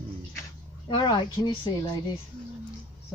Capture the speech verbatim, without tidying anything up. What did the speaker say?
All right, can you see, ladies?